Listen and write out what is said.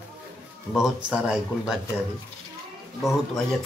बहुत सारा कुल बाटे अभी बहुत भैया।